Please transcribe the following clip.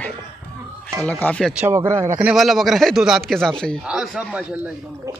माशाल्लाह काफ़ी अच्छा बकरा है, रखने वाला बकरा है, दो दांत के हिसाब से ही। हाँ सब माशाल्लाह एकदम।